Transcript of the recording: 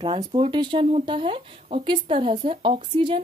Transportation होता है और किस तरह से ऑक्सीजन।